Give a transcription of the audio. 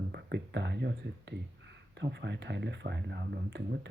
พระปิดตายอดเศรษฐี ทั้งฝ่ายไทยและฝ่ายลาว รวมถึงวัตถุ